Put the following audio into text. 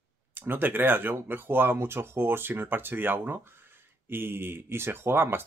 No te creas, yo he jugado muchos juegos sin el parche día 1 y se juegan bastante.